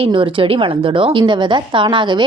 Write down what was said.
இன்னொரு செடி வளர்ந்துடும். இந்த விதை தானாகவே